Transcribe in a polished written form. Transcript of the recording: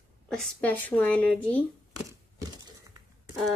A special energy.